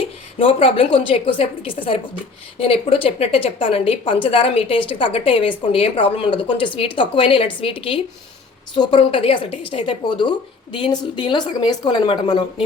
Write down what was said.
No problem, కొంచెం ఎక్కువసేపు ఉడికిస్తే సరిపోద్ది. నేను ఎప్పుడూ చెప్పినట్టే చెప్తానండి, పంచదార మీ టేస్ట్కి తగ్గట్టే వేసుకోండి, ఏం ప్రాబ్లం ఉండదు. కొంచెం స్వీట్ తక్కువైనా ఇలాంటి స్వీట్కి సూపర్ ఉంటుంది, అసలు టేస్ట్ అయితే పోదు. దీనిలో సగం వేసుకోవాలన్నమాట మనం.